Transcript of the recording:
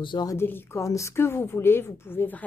Des licornes, ce que vous voulez. Vous pouvez vraiment.